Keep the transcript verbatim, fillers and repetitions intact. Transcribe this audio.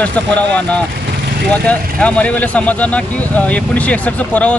पुरावा आणा किंवा त्या ह्या मरेवाले समाजांना की एकोणीसशे एकसष्टचा पुरावा.